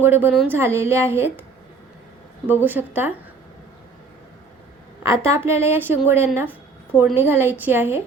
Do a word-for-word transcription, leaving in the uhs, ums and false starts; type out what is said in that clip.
शिंगोडे बनवून झालेले आहेत, बघू शकता. आता आपल्याला या शिंगोड्यांना फोडणी घालायची आहे.